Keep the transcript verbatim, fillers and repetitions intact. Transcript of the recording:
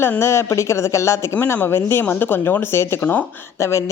வந்து பிடிக்கிறதுக்கு எல்லாத்துக்குமே நம்ம வெந்தயம் வந்து கொஞ்சோண்டு சேர்த்துக்கணும். இந்த வெந்தயம்.